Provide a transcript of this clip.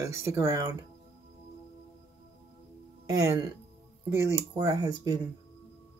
Stick around. And Bailey Cora has been